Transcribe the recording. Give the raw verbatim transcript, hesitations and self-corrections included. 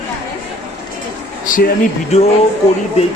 সে আমি ভিডিও করি।